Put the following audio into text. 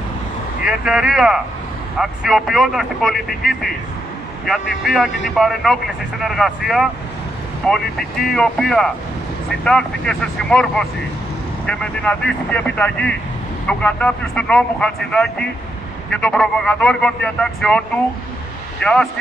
Η εταιρεία, αξιοποιώντας την πολιτική της για τη βία και την παρενόχληση στην εργασία, πολιτική η οποία συντάχθηκε σε συμμόρφωση και με την αντίστοιχη επιταγή του κατάπτυστου νόμου Χατζηδάκη και των προβοκατόρικων διατάξεών του για άσκηση.